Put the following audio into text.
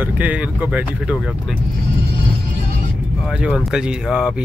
करके इनको बेनिफिट हो गया उतने। आ जाओ अंकल जी, आप ही।